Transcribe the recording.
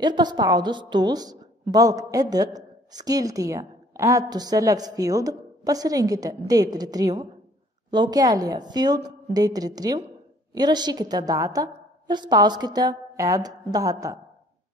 Ir paspaudus Tools, Bulk Edit, skiltyje Add to Select Field pasirinkite Date Retrieve, laukelyje Field Date Retrieve įrašykite datą ir spauskite Add Data.